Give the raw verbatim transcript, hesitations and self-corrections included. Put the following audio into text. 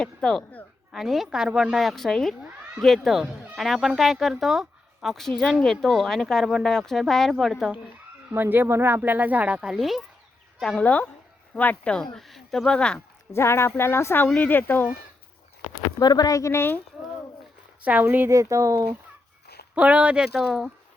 फेकतं आणि carbon dioxide घेतं. आणि आपण काय करतो? ऑक्सिजन घेतो आणि कार्बन डायऑक्साईड बाहेर पडतं. म्हणजे म्हणून आपल्याला झाडाखाली चांगलं वाटतं. तर बघा, झाड आपल्याला सावली देतो, बरोबर आहे की नाही? सावली देतो, फळं देतो.